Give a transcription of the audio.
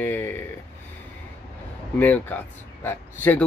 Né un cazzo. Si sente.